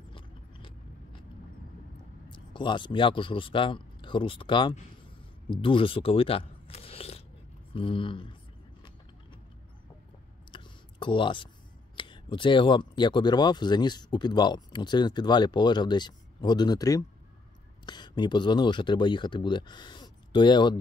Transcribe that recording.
Клас, м'якуш хрустка, хрустка, дуже соковита. Клас. Оце я його як обірвав, заніс у підвал. Оце він в підвалі полежав десь години 3. Мені подзвонили, що треба їхати буде. То я його